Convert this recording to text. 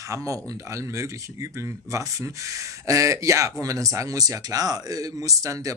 Hammer und allen möglichen üblen Waffen. Ja, wo man dann sagen muss, ja klar, muss dann der